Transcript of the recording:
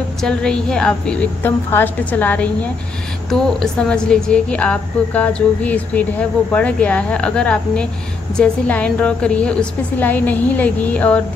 चल रही है, आप एकदम फास्ट चला रही हैं, तो समझ लीजिए कि आपका जो भी स्पीड है वो बढ़ गया है। अगर आपने जैसी लाइन ड्रॉ करी है उस पर सिलाई नहीं लगी और।